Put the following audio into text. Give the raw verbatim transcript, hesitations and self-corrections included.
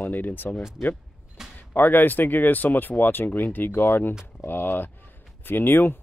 Pollinating summer. Yep. All right, guys, thank you guys so much for watching Green Tea Garden. Uh, if you're new,